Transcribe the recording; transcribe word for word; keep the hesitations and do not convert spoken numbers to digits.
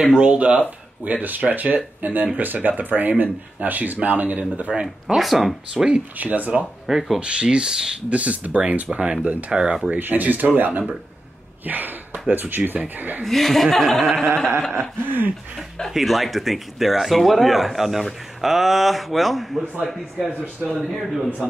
Rolled up. We had to stretch it, and then Krista got the frame, and now she's mounting it into the frame. Awesome. Sweet. She does it all. Very cool. She's, this is the brains behind the entire operation. And she's totally outnumbered. Yeah, that's what you think. Yeah. He'd like to think they're out. So what else? Yeah, outnumbered. Uh, well. Looks like these guys are still in here doing something.